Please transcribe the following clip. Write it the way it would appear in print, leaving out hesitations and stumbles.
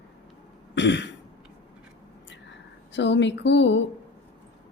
So మీకు.